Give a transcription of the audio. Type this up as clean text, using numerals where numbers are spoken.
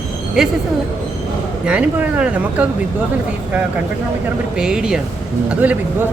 ഈ സീസണിൽ ഞാനും പറയുന്നതാണ്, നമുക്കത് ബിഗ് ബോസിന്റെ കൺഫെഷൻ റൂമിൽ കയറുമ്പോൾ ഒരു പേടിയാണ്. അതുപോലെ ബിഗ് ബോസ്.